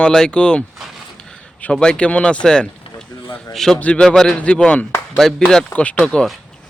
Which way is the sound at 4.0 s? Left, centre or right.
Centre.